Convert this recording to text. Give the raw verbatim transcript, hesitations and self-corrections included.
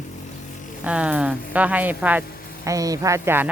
เออก็ให้พระให้พระอาจารย์